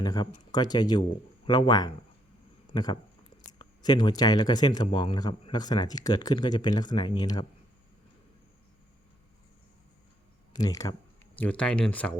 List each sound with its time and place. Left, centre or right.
0.0 s speech: centre
10.5 s speech: centre